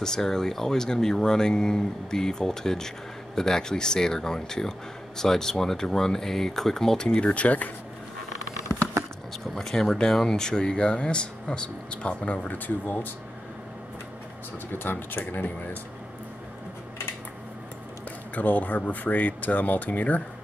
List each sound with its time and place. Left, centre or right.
0.0 s speech: centre; by 7.7 s left
9.6 s speech: centre; by 12.5 s left
12.6 s speech: left
14.7 s speech: left
18.3 s speech: left